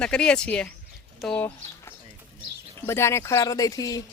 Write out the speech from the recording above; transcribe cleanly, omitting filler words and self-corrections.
કરીએ છીએ. તો બધાને ખરા હૃદયથી.